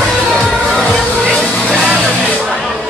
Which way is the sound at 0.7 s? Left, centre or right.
Centre.